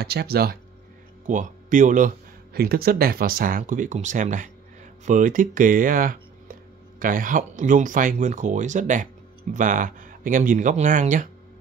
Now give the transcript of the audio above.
Chép rời của Pioneer, hình thức rất đẹp và sáng, quý vị cùng xem này. Với thiết kế cái họng nhôm phay nguyên khối rất đẹp và anh em nhìn góc ngang nhé.